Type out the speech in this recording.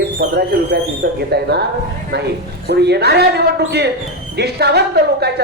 1500 रुपयात विकत घेता येणार नाही. म्हणून येणाऱ्या निवडणुकीत निष्ठावंत लोकांच्या.